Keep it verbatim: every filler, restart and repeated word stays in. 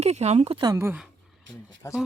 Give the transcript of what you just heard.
이게 아무것도 안 보여. 그러니까 다시.